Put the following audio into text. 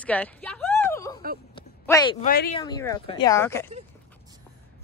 Good. Yahoo! Oh. Wait, video me real quick. Yeah, okay.